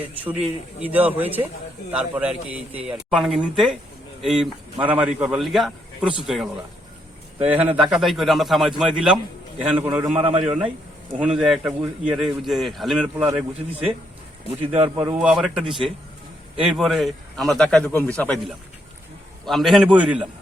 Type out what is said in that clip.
ছুরির ই দেওয়া হয়েছে, তারপরে আর কি এইতেই আর কি। পানাঙ্গি নিতে এই মারামারি করবার লিগা প্রস্তুত হয়ে গেল ওরা। তো এখানে ডাকাতাই করে আমরা থামাই থুমাই দিলাম, এখানে কোনো রকম মারামারিও নাই। ওখানে যে একটা ইয়েরে যে হালিমের পোলারে গুছি দিছে, গুছি দেওয়ার পরে ও আবার একটা দিছে। এরপরে আমরা ডাকাতি কমবি চাপাই দিলাম, আমরা এখানে বই দিলাম।